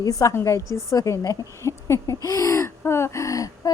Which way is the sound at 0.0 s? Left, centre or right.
Left.